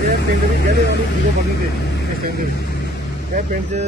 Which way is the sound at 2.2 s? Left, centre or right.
Right.